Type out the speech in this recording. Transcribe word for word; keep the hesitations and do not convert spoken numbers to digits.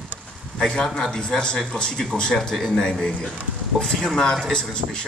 Hij gaat naar diverse klassieke concerten in Nijmegen. Op vier maart is er een speciaal.